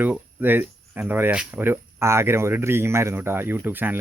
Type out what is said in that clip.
എന്താ പറയുക, ഒരു ആഗ്രഹം, ഒരു ഡ്രീമായിരുന്നു കേട്ടോ യൂട്യൂബ് ചാനൽ.